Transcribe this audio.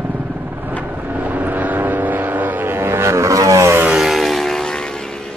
(no speech)